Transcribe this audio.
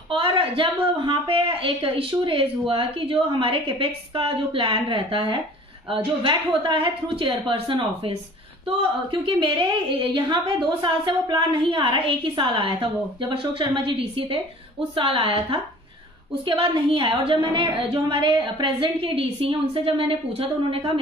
और जब वहाँ पे एक इशू रेज हुआ कि जो हमारे कैपेक्स का जो प्लान रहता है, जो वेट होता है through chairperson office, तो क्योंकि मेरे यहाँ पे 2 साल से वो प्लान नहीं आ रहा, एक ही साल आया था वो, जब अशोक शर्मा जी डीसी थे उस साल आया था, उसके बाद नहीं आया। और जब मैंने जो हमारे प्रेसिडेंट के डीसी हैं उनसे जब मैंने पूछा तो उन्होंने कहा।